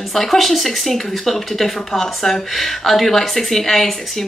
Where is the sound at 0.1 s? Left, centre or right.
Centre.